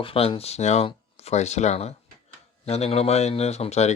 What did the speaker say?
Friends, ഞാൻ ഫൈസലാണ്. ഞാൻ നിങ്ങളുമായി ഇന്ന് സംസാരിക്കുന്നത്.